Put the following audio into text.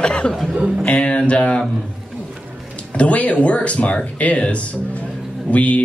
And the way it works, Mark, is we